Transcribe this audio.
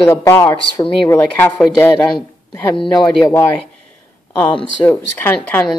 The box for me were like halfway dead. I have no idea why. So it was kind of